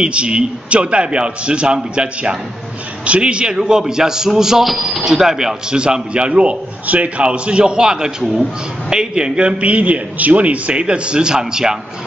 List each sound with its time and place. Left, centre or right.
0.0 s a man's voice: right
4.6 s a man's voice: centre
5.7 s a man's voice: right